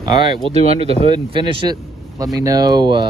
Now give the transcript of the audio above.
All right, we'll do under the hood and finish it. Let me know.